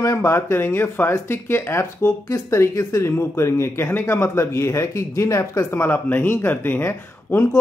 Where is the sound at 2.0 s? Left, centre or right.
Left.